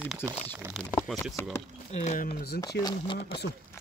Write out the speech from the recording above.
Die bitte richtig rum hin. Guck mal, steht sogar. Sind hier nochmal. Achso.